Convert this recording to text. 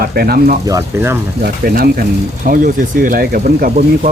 อดไปน้ำเนาะ หยอดไปนำ หยอดไปน้ำกันเฮาอยู่ซื่อๆไรก็มันก็บ่มีความ